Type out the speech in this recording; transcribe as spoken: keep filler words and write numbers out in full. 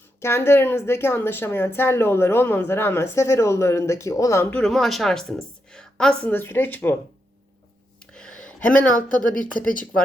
Kendi aranızdaki anlaşamayan Telloğulları olmanıza rağmen Seferoğullarındaki olan durumu aşarsınız. Aslında süreç bu. Hemen altta da bir tepecik var.